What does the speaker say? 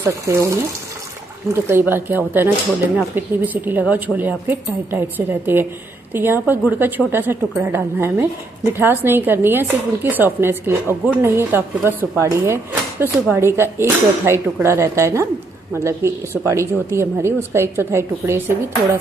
सकते हो उन्हें। तो कई बार क्या होता है ना, छोले में आप कितनी भी सीटी लगाओ छोले आपके टाइट टाइट से रहते हैं। तो यहाँ पर गुड़ का छोटा सा टुकड़ा डालना है हमें, मिठास नहीं करनी है, सिर्फ उनकी सॉफ्टनेस के लिए। और गुड़ नहीं है तो आपके पास सुपारी है तो सुपारी का 1/4 टुकड़ा रहता है ना, मतलब कि सुपारी जो होती है हमारी उसका 1/4 टुकड़े से भी थोड़ा।